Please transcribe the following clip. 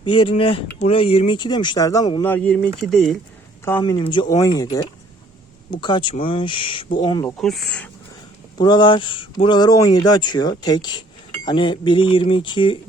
Bir yerine buraya 22 demişlerdi ama bunlar 22 değil. Tahminimce 17. Bu kaçmış? Bu 19. Buraları 17 açıyor tek. Hani biri 22.